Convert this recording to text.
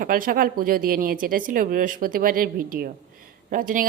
সকাল সকাল পুজো দিয়ে নিয়েছি। এটা ছিল বৃহস্পতিবারের ভিডিও। রজনীগন্ধা।